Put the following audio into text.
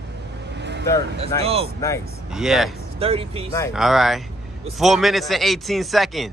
30. Nice, Let's go. Nice. Yeah. 30 piece. Nice. All right. 4 minutes and 18 seconds.